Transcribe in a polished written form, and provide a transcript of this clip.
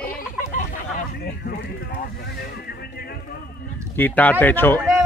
Quítate, cho.